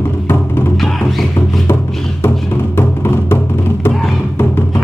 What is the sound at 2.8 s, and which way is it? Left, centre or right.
Music, left.